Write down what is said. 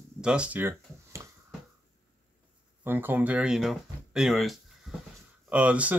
Dust here. Uncombed hair, you know. Anyways, this